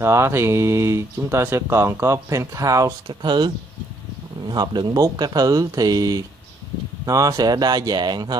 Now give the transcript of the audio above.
Đó, thì chúng ta sẽ còn có pen house các thứ, hộp đựng bút các thứ, thì nó sẽ đa dạng hơn.